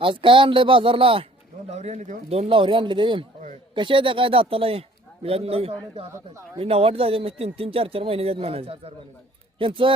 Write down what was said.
आज काय आणलंय बाजारला? दोन लावरी आणले ते. कसे आहेत त्या काय दाताला हे? म्हणजे आज नवी मी नवाट जायचे, म्हणजे 3-3 4-4 महिने आहेत म्हणायचं. यांचं.